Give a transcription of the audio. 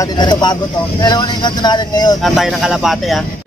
Ito bago to. Dalawa na yung kanto natin ngayon. Tayo ng kalapate ah.